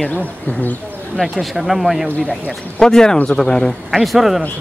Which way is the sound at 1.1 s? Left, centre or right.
Centre.